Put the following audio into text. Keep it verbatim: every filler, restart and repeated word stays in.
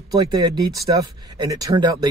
Like they had neat stuff, and it turned out they